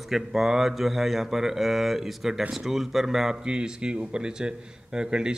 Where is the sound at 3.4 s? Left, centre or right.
Right.